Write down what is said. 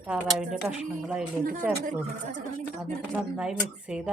താറാവിന്റെ കഷ്ണങ്ങൾ അതിലേക്ക് ചേർത്ത് കൊടുക്കുക. എന്നിട്ട് നന്നായി മിക്സ് ചെയ്ത്.